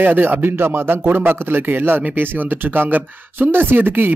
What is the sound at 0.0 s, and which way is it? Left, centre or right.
Speech, right.